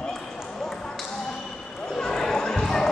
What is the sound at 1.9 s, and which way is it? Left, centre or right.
Basketball bounce, centre.